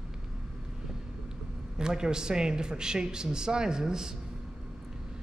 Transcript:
And like I was saying, different shapes and sizes.